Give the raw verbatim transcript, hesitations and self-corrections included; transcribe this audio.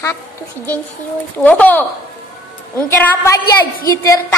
Satu si Gensio itu. Wow. Ngincer apa aja gitu.